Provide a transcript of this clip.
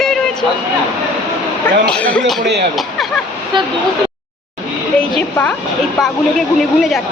রয়েছে। পড়ে যাবে। এই যে পা, এই পাগুলোকে গুনে গুনে যাচ্ছে।